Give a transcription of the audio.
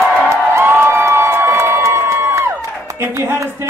If you had a stand.